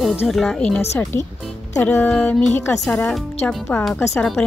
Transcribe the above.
ओझरला येण्यासाठी. तर मी हे कसारापर्यंत.